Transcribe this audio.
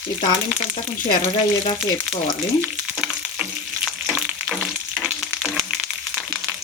ఈ తాలింపు అంతా కొంచెం ఎర్రగా అయ్యేదాకా వేపుకోవాలి.